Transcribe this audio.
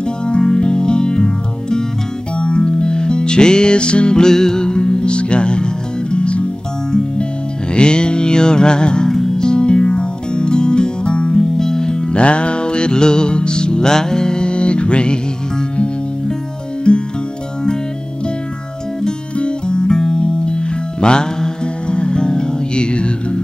Chasing blue skies in your eyes. Now it looks like rain. My, how you